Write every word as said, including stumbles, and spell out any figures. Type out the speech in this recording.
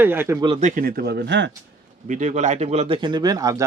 এই আইটেমগুলো দেখে নিতে পারবেন। হ্যাঁ, ভিডিও কলে আইটেমগুলো দেখে নেবেন। আর।